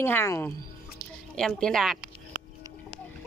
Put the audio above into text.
Hằng, em Tiến Đạt.